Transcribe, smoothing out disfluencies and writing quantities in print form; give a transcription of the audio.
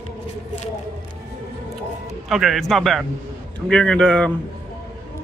Okay, it's not bad. I'm giving it